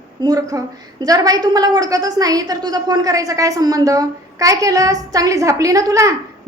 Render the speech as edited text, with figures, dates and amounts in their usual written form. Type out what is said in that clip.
मूर्ख. जर बाई तू मला ओळखतच नाही तर तुझा फोन करायचा काय संबंध? काय केलंस? चांगली झापली ना तुला?